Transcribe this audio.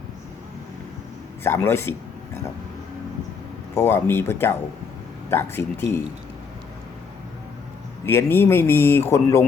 310นะครับ เพราะว่ามีพระเจ้าตากสินที่ เหรียญนี้ไม่มีคนลง